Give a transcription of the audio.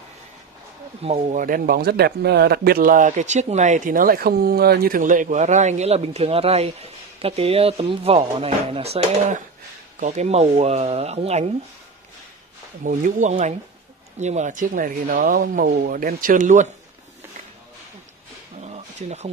Màu đen bóng rất đẹp, đặc biệt là cái chiếc này thì nó lại không như thường lệ của Arai, nghĩa là bình thường Arai các cái tấm vỏ này là sẽ có cái màu óng ánh, màu nhũ óng ánh, nhưng mà chiếc này thì nó màu đen trơn luôn. Đó, chứ nó không.